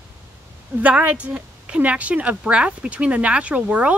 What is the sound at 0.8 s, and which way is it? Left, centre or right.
A woman's voice, centre.